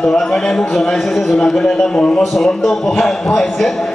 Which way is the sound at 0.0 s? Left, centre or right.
Centre.